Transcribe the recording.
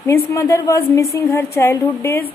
Means mother was missing her childhood days.